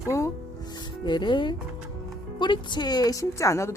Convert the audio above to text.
얘를 뿌리채 심지 않아도.